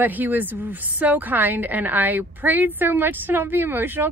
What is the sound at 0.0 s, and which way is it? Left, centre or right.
A woman's voice, centre.